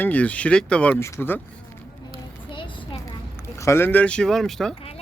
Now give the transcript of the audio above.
Hangi? Şirek de varmış burada. Evet, her şey var. Kalender şey varmış da.